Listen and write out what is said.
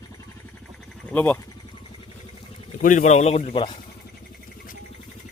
உள்ள போ, கூட்டிகிட்டு போடா, உள்ளே கூட்டிகிட்டு போடா.